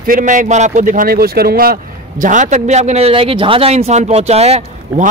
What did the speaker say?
फिर मैं एक बार आपको दिखाने की कोशिश करूंगा, जहां तक भी आपकी नजर जाएगी, जहां जहां इंसान पहुंचा है वहां।